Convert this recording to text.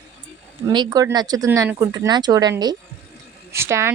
మీకు కూడా నచ్చుతుంది అనుకుంటున్నా, చూడండి. స్టాండ్.